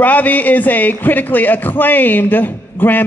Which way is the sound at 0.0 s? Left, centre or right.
Left.